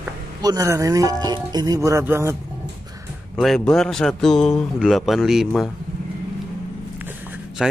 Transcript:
Beneran ini berat banget. Lebar 185. Saya